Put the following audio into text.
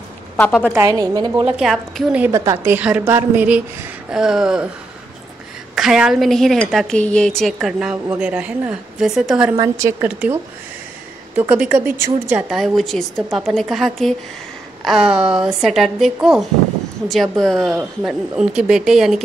पापा बताए नहीं। मैंने बोला कि आप क्यों नहीं बताते, हर बार मेरे ख्याल में नहीं रहता कि ये चेक करना वगैरह है ना। वैसे तो हर मंथ चेक करती हूँ, तो कभी कभी छूट जाता है वो चीज़। तो पापा ने कहा कि सैटरडे को जब उनके बेटे यानी कि।